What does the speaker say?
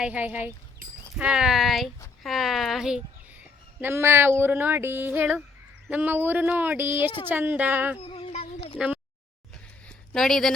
Hi hi hi hi hi. ನಮ್ಮ ಊರು ನೋಡಿ ಹೇಳು, ನಮ್ಮ ಊರು ನೋಡಿ ಎಷ್ಟು ಚಂದ. ನಮ್ಮ ನೋಡಿ ಇದು.